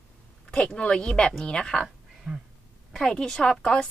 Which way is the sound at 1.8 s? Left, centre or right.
Centre.